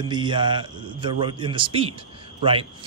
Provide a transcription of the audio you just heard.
in the speed, right?